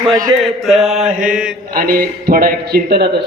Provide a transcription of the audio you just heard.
मजेत आहे. आणि थोडा एक चिंतनाचा.